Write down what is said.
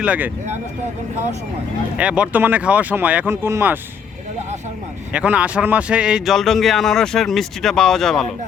লাগে? এই আনারসটা এখন খাওয়ার সময়। বর্তমানে খাওয়ার সময়। এখন কোন মাস? এটা হলো আষাঢ় মাস। এখন আষাঢ় মাসে এই জলডঙ্গি আনারসের মিষ্টিটা পাওয়া যায় ভালো।